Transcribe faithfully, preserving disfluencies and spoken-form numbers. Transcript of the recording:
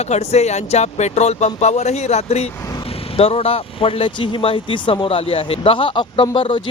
खडसे यांच्या पेट्रोल पंपावरही रात्री दरोडा पडल्याची ही माहिती समोर आली आहे. दहा ऑक्टोबर रोजी.